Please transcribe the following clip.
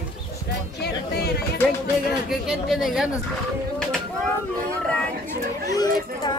¿Quién tiene ganas? Con mi rancherita.